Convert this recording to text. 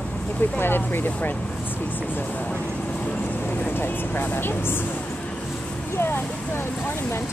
I think we planted three different species of three different types of crab apples. Yeah, it's an ornamental.